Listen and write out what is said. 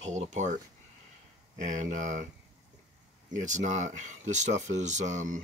Pull it apart. And it's not, this stuff is